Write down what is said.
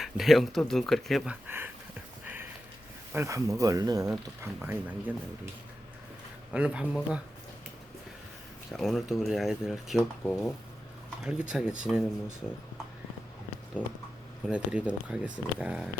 레영 또 눈 그렇게 해봐. 빨리 밥 먹어 얼른. 또 밥 많이 남겼네 우리. 얼른 밥 먹어. 자, 오늘 또 우리 아이들 귀엽고 활기차게 지내는 모습 또 보내드리도록 하겠습니다.